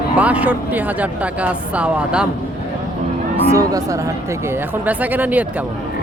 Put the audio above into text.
62,000 টাকা চাওয়া দাম চৌগাছার হাট থেকে। এখন বেচা কেনা নিয়ত কেমন?